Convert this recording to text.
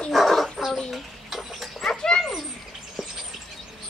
Peacefully.